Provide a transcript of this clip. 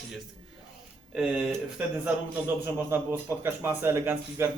30. Wtedy zarówno dobrze można było spotkać masę eleganckich garniturów,